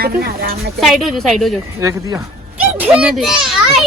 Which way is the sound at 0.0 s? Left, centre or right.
Right.